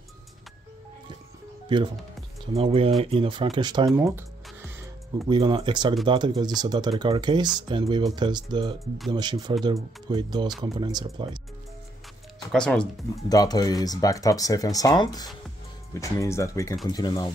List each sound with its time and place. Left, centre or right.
2.4 s speech: right
5.3 s speech: right
12.5 s speech: centre
13.3 s speech: centre